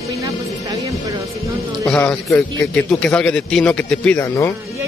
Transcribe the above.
Propina, pues está bien, pero si no, no. O sea, que tú que salga de ti, no que te pidan, ¿no? Y hay